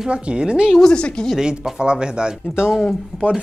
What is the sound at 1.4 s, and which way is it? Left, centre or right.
Speech, centre.